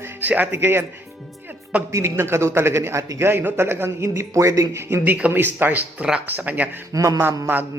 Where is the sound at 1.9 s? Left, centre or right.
Right.